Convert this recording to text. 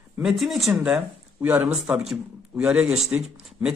Metin içinde uyarımız, tabii ki uyarıya geçtik.